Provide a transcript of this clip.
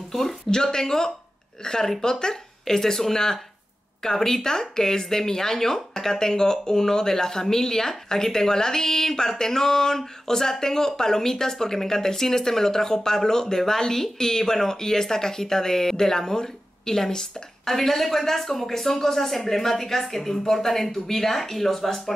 Tour. Yo tengo Harry Potter. Esta es una cabrita que es de mi año. Acá tengo uno de la familia. Aquí tengo Aladín, Partenón. O sea, tengo palomitas porque me encanta el cine. Este me lo trajo Pablo de Bali. Y bueno, y esta cajita del amor y la amistad. Al final de cuentas, como que son cosas emblemáticas que te importan en tu vida y los vas poniendo.